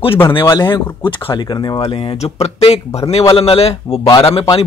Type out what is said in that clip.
कुछ भरने वाले हैं और कुछ खाली करने वाले हैं। जो प्रत्येक भरने वाला नल है वो 12 में पानी।